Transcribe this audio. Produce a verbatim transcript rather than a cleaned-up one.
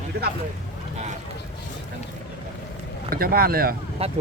เจ้าบ้านเลยเหรอ?